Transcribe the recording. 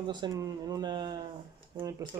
En una impresora.